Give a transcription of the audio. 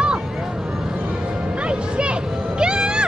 Basic. Go!